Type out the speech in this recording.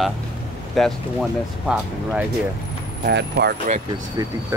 That's the one that's popping right here. Hyde Park Records, 53rd.